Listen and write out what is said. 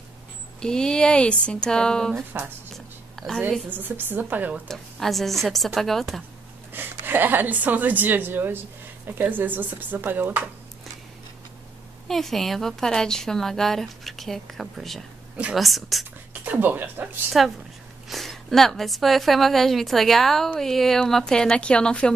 E é isso, então. A vida não é fácil, gente. Às vezes você precisa pagar o hotel. Às vezes você precisa pagar o hotel. É a lição do dia de hoje é que às vezes você precisa pagar o hotel. Enfim, eu vou parar de filmar agora porque acabou já o assunto. Que tá bom já, tá? Tá bom. Não, mas foi uma viagem muito legal e é uma pena que eu não filmei.